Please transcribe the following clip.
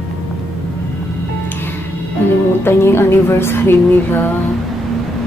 Nalimutan niya yung anniversary nila.